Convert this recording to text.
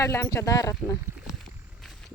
काढलं आमच्या दारातनं.